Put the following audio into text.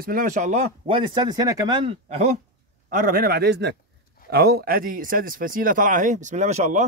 بسم الله ما شاء الله. وادي السادس هنا كمان اهو، قرب هنا بعد اذنك اهو، ادي سادس فسيله طالعه اهي، بسم الله ما شاء الله.